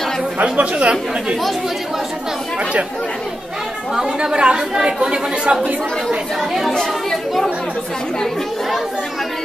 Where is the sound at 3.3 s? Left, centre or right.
Centre.